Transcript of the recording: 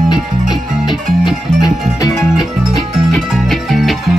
(no speech)